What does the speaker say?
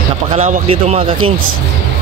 Napakalawak dito mga ka-Kings.